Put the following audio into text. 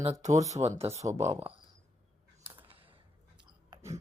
ತೋರಿಸುವಂಥ ಸ್ವಭಾವ.